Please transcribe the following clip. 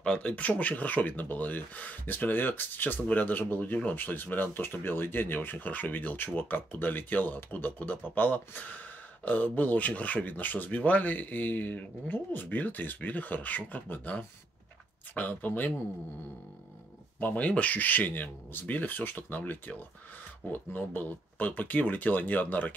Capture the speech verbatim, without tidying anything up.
И причем очень хорошо видно было. И, несмотря, я, честно говоря, даже был удивлен, что, несмотря на то, что белый день, я очень хорошо видел, чего, как, куда летело, откуда, куда попало. Было очень хорошо видно, что сбивали, и, ну, сбили-то и сбили, хорошо, как бы, да. По моим, по моим ощущениям, сбили все, что к нам летело. Вот, но был, по, по Киеву летела не одна ракета.